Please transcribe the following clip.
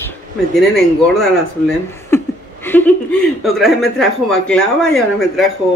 Me tienen engorda la Zulem. Otra vez me trajo baklava y ahora me trajo